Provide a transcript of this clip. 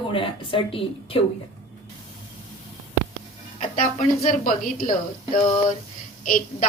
होण्यासाठी ठेवूया. आता आपण जर बघितलं तर एक